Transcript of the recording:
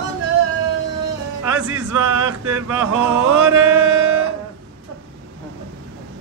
عزیز وقت بهاره.